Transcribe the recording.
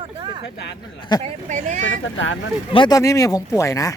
เป็นสันดานมันล่ะ ไปเนี่ย เป็นสันดานมัน เมื่อตอนนี้เมียผมป่วยนะ